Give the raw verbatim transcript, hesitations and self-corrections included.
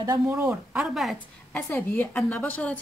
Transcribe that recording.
بعد مرور أربعة أسابيع أن بشرتي.